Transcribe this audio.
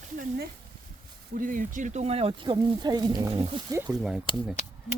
큰일 났네. 우리가 일주일 동안에 어떻게 없는 사이에 이렇게 컸지? 풀이 많이 컸네.